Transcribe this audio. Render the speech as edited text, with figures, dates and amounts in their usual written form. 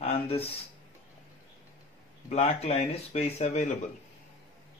And this black line is space available.